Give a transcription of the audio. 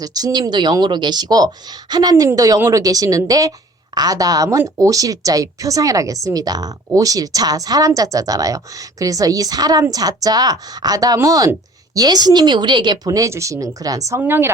주님도 영으로 계시고 하나님도 영으로 계시는데 아담은 오실자의 표상이라겠습니다. 오실자, 사람 자자잖아요. 그래서 이 사람 자자 아담은 예수님이 우리에게 보내주시는 그러한 성령이라.